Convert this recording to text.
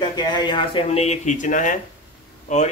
क्या है, यहाँ से हमने ये खींचना है और।